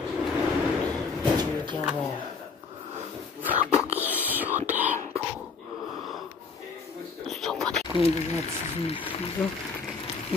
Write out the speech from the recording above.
Ci vediamo fra pochissimo tempo. Sto faticando, ragazzi, sono.